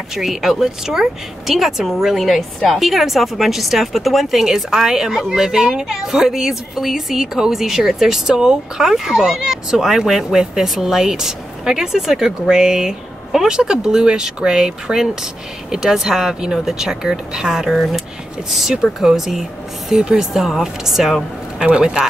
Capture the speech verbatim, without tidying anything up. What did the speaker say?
Factory outlet store. Dean got some really nice stuff. He got himself a bunch of stuff, but the one thing is I am living for these fleecy cozy shirts. They're so comfortable. So I went with this light, I guess it's like a gray, almost like a bluish gray print. It does have, you know, the checkered pattern. It's super cozy, super soft. So I went with that.